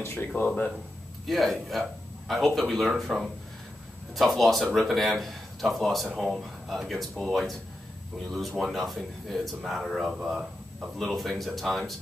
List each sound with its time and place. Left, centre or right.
0.0 s speech: left
1.2 s a man's voice: centre
8.5 s a man's voice: centre